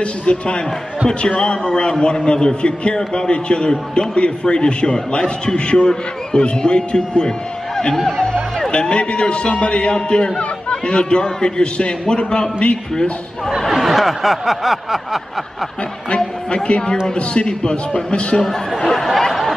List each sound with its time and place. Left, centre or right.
0.0 s a man's voice: left
13.7 s snicker: centre
16.4 s a man's voice: left
18.4 s speech: centre